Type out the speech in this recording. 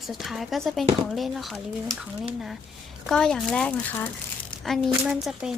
สุดท้ายก็จะเป็นของเล่นเราขอรีวิวเป็นของเล่นนะ ก็อย่างแรกนะคะ อันนี้มันจะเป็น